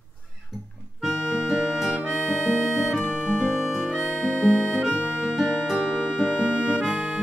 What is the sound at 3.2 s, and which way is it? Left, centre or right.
Music, centre.